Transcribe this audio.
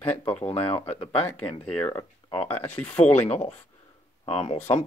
PET bottle now at the back end here are actually falling off, or something.